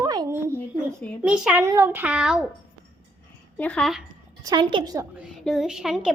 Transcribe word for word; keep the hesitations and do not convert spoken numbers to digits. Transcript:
นี่ มีตู้เซฟ มีชั้นรองเท้านะคะ ชั้นเก็บศพหรือชั้นเก็บ